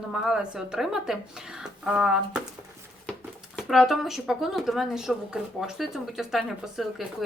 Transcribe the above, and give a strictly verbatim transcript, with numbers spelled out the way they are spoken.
Намагалася отримати. А, Справа в тому, що пакунок до мене йшов Укрпоштою, це, мабуть, остання посилка, яку